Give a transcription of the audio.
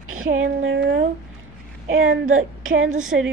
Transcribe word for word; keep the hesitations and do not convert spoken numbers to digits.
Canelo and the Kansas City.